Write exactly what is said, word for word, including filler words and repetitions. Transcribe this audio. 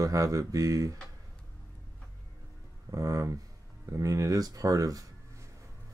Have it be, um, I mean, it is part of.